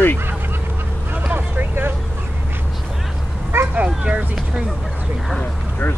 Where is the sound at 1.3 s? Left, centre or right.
Right.